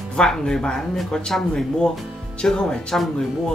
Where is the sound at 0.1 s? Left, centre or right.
Centre.